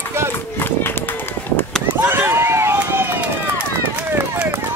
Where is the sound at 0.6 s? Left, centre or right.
Left.